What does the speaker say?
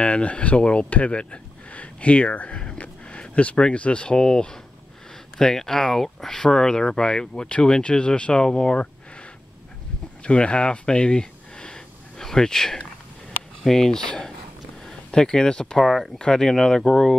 And so it'll pivot here. This brings this whole thing out further by what, 2 inches or so more, 2.5 maybe, which means taking this apart and cutting another groove.